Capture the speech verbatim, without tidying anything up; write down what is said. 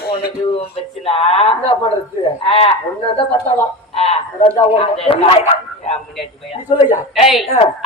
உனக்கு பிரச்சனை. என்ன பண்றது? ஆ, ஒன்னா பத்தாதான். ஆ. ரெண்டா ஒண்ணு. அது முன்னாடி பையன். நீ சொல்லுயா. டேய். ஆ.